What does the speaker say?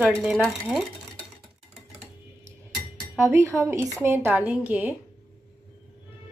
कर लेना है। अभी हम इसमें डालेंगे।